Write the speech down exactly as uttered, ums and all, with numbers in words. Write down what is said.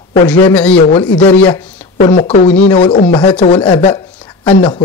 والجامعية والإدارية والمكونين والأمهات والآباء أنه.